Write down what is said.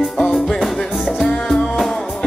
Up in this town.